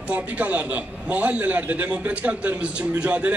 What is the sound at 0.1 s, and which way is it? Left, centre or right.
A man's voice, centre.